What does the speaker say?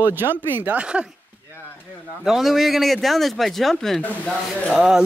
Well, jumping, dog. Yeah, hell no. The only way you're going to get down there is by jumping. Down there.